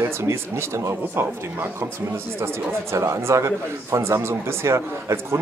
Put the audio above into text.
Zunächst nicht in Europa auf den Markt kommt, zumindest ist das die offizielle Ansage von Samsung bisher. Als Grund